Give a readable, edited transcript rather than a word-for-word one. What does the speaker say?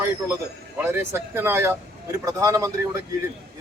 ആയിട്ടുള്ളത് വളരെ ശക്തനായ ഒരു പ്രധാനമന്ത്രിയുടെ കീഴിൽ.